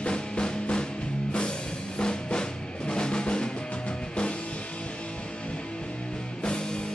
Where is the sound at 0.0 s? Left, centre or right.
Left.